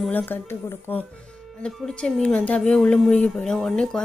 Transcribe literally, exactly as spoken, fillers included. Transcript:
மூலம் கற்றுக் கொடுக்கும். அந்த பிடிச்ச மீன் வந்து அப்படியே உள்ளே மூழ்கி போயிடும். உடனே.